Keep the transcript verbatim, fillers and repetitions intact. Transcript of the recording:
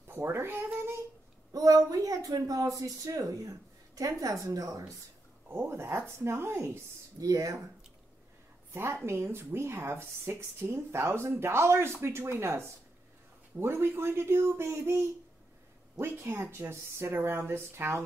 Porter have any? Well, we had twin policies too, yeah. ten thousand dollars. Oh, that's nice. Yeah. That means we have sixteen thousand dollars between us. What are we going to do, baby? We can't just sit around this town.